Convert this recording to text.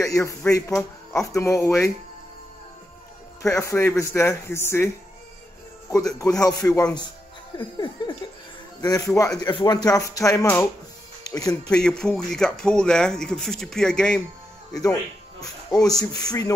Get your vapor off the motorway. Plenty of flavors there, you can see. Good, good healthy ones. Then if you want to have time out, you can play your pool. You got pool there. You can 50p a game. You don't always free, no.